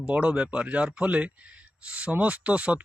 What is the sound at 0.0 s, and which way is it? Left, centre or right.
Speech, right.